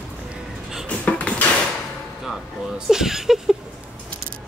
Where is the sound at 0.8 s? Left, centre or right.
Centre.